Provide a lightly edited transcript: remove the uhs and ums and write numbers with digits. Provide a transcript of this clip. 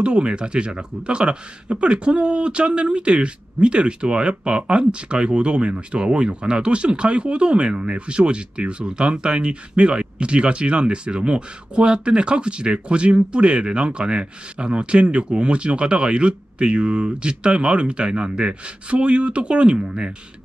同盟だけじゃなく。だから、やっぱりこのチャンネル見てる人は、やっぱアンチ解放同盟の人が多いのかな。どうしても解放同盟のね、不祥事っていうその団体に目が行きがちなんですけども、こうやってね、各地で個人プレイでなんかね、権力をお持ちの方がいるっていう実態もあるみたいなんで、そういうところにもね、